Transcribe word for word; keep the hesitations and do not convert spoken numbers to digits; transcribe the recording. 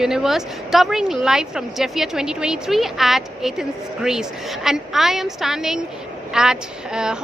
Universe, covering live from DEFIA twenty twenty-three at Athens, Greece. And I am standing at uh,